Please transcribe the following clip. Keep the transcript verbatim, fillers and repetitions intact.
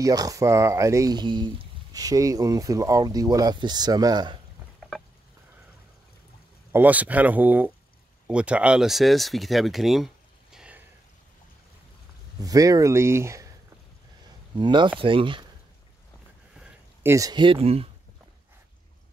يخفى عليه شيء في الأرض ولا في السماء. Allah subhanahu wa ta'ala says fi Kitab al-Kareem, verily nothing is hidden.